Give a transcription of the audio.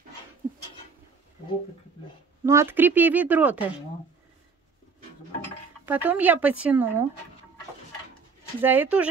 Кого прикреплять? Ну, открепи ведро-то. Потом я потяну за эту же.